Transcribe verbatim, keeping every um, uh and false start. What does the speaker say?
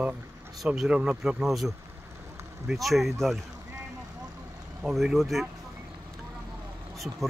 S obzirom na prognozu, bit će i dalje. Ovi ljudi su.